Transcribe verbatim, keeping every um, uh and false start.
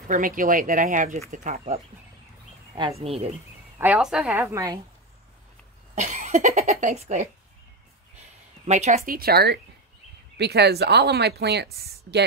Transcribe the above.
vermiculite that I have just to top up as needed. I also have my, thanks Claire, my trusty chart, because all of my plants get